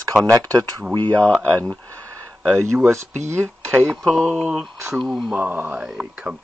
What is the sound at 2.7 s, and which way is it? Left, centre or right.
Speech, right.